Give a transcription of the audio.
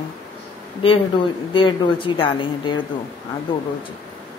1.5 डोलची डाले हैं, 1.5 2, हाँ 2 डोलची।